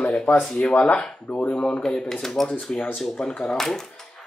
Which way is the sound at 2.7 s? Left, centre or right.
Centre.